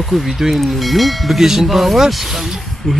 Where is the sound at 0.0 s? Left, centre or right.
Centre.